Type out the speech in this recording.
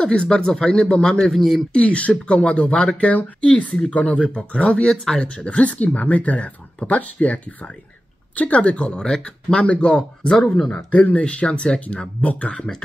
Jest bardzo fajny, bo mamy w nim i szybką ładowarkę, i silikonowy pokrowiec, ale przede wszystkim mamy telefon. Popatrzcie, jaki fajny. Ciekawy kolorek. Mamy go zarówno na tylnej ściance, jak i na bokach.